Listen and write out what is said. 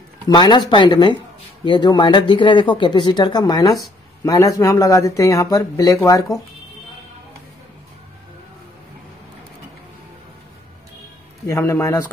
Minus point में ये जो माइनस दिख रहा है देखो कैपेसिटर का माइनस, माइनस में हम लगा देते हैं यहाँ पर ब्लैक वायर को। ये हमने माइनस।